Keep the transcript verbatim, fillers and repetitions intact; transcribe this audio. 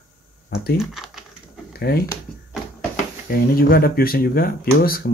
Mati. Oke. Yang ini juga ada fuse-nya juga, fuse.